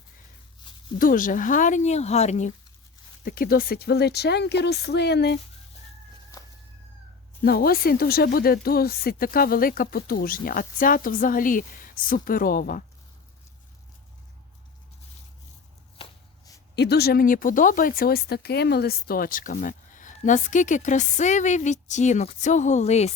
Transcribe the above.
Дуже гарні, гарні, такі досить величенькі рослини. На осінь то вже буде досить така велика потужня, а ця то взагалі суперова. І дуже мені подобається ось такими листочками. Наскільки красивий відтінок цього листя.